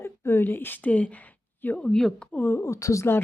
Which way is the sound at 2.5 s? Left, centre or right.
Left.